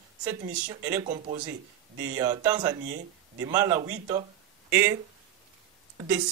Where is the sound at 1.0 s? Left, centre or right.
Centre.